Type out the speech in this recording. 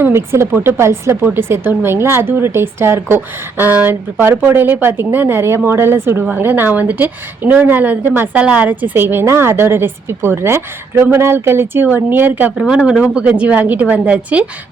நம்ம மிக்சியில் போட்டு பல்ஸில் போட்டு சேர்த்தோன்னு வைங்களேன், அது ஒரு டேஸ்ட்டாக இருக்கும். பருப்போடையிலே பார்த்திங்கன்னா நிறைய மாடலில் சுடுவாங்க. நான் வந்துட்டு இன்னொரு நாள் வந்துட்டு மசாலா அரைச்சி செய்வேன்னா அதோட ரெசிபி போடுறேன். ரொம்ப நாள் கழித்து 1 இயர்க்கு அப்புறமா நம்ம நோம்பு கஞ்சி வாங்கிட்டு வந்தாச்சு.